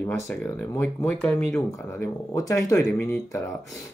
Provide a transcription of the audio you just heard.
ましたけどね。もう一回見るんかな。でも、おっちゃん一人で見に行ったら、